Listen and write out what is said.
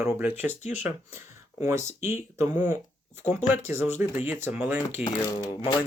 Роблять частіше. Ось, і тому в комплекті завжди дається маленька.